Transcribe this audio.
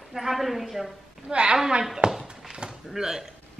That happened to me too. I don't like this. Blech.